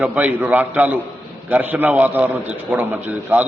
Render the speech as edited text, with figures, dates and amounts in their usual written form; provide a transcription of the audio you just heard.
ఇరు రాష్ట్రాలు ఘర్షణ వాతావరణం తెచ్చుకోవడం మంచిది కాదు.